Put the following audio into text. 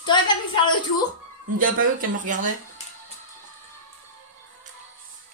T'aurais pas pu faire le tour? Il n'y a pas eu qu'elle me regardait.